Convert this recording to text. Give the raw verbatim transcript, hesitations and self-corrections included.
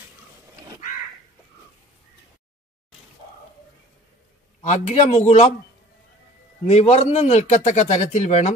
അഗ്രമുകുളം നിവർന്നു നിൽക്കത്തക്ക തരത്തിൽ വേണം.